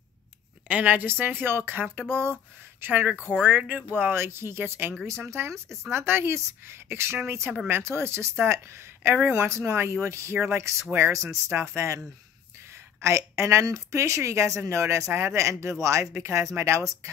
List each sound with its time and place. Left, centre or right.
0.7 s a woman's voice: right
13.0 s speech: right